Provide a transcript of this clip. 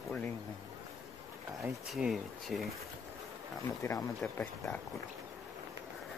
Ay, chichi. Déjame tirarme este espectáculo.